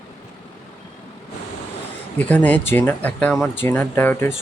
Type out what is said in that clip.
এখানে একটা আমার জেনার ডায়োডের।